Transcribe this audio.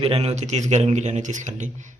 बिर्याणी होती, तीच गरम केली आणि तीच खाल्ली.